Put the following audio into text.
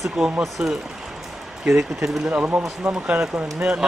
Sık olması gerekli tedbirlerin alınmamasından mı kaynaklanıyor? Ne?